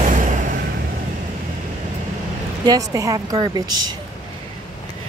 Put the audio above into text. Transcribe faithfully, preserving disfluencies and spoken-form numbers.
Yes, they have garbage.